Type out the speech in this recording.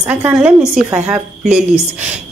I can, let me see if I have playlist.